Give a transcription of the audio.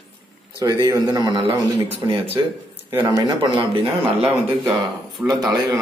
So இதையும் வந்து நம்ம நல்லா வந்து மிக்ஸ் பண்ணியாச்சு. இதை நம்ம என்ன பண்ணலாம் அப்படின்னா நல்லா வந்து ஃபுல்லாக தலையில.